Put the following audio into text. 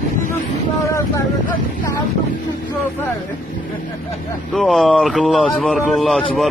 تبارك الله تبارك الله تبارك.